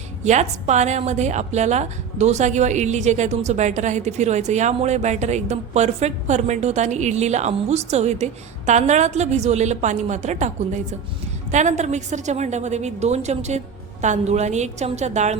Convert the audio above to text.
याच पाण्यामध्ये आपल्याला डोसा किंवा इडली जे काय तुमचं बॅटर आहे ते फिरवायचं. यामुळे बॅटर एकदम परफेक्ट फर्मेंट होतं आणि इडलीला आंबूस चव येते. तांदळातलं भिजवलेलं पाणी मात्र टाकून द्यायचं. त्यानंतर मिक्सरच्या भांड्यामध्ये मी 2 चमचे तांदूळ आणि 1 चमचा डाळ.